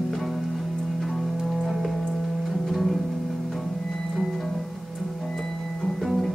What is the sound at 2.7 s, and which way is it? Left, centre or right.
Music, centre.